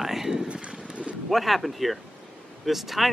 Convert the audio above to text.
What happened here? This tiny